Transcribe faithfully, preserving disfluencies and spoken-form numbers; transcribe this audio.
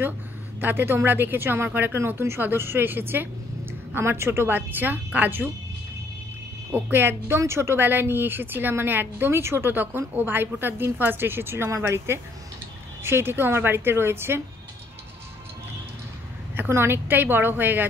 তাতে তোমরা দেখেছো আমার ঘরে একটা নতুন সদস্য এসেছে, আমার ছোট বাচ্চা কাজু। ওকে একদম ছোটোবেলায় নিয়ে এসেছিলাম, মানে একদমই ছোট তখন। ও ভাইফোঁটার দিন ফার্স্ট এসেছিল আমার বাড়িতে, সেই থেকেও আমার বাড়িতে রয়েছে। এখন অনেকটাই বড় হয়ে গেছে।